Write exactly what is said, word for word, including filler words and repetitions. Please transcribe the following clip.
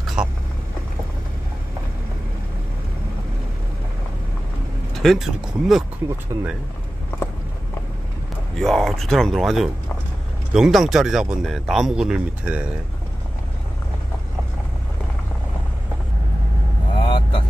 갑. 텐트도 겁나 큰 거 쳤네. 이야, 저 사람들 완전 명당짜리 잡았네. 나무 그늘 밑에. 아따.